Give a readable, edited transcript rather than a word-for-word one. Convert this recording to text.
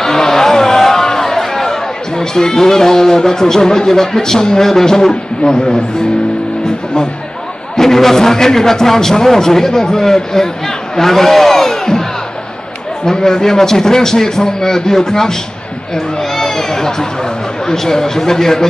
Tenminste, ik hoor al dat er zo'n beetje wat mitzongen werd en zo. Maar heb je wat trouwens van ons, hè? Of, ja, want we hebben wat erin van Dio Knaps. En dat was altijd, dus zo'n beetje.